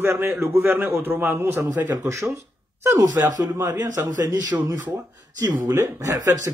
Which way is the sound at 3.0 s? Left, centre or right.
Right.